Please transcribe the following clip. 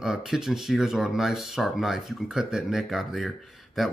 kitchen shears or a nice sharp knife, you can cut that neck out of there. That